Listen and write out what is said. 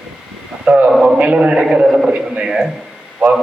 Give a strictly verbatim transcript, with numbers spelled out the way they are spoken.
आता मम्मीला रेडी करायचा प्रश्न नाही आहे.